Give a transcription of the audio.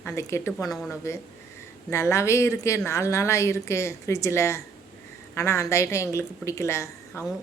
அந்த கெட்டுப்போன உணவு நல்லாவே இருக்குது, 4 நாளாக இருக்குது ஃப்ரிட்ஜில். ஆனால் அந்த ஐட்டம் எங்களுக்கு பிடிக்கல. அவங்க.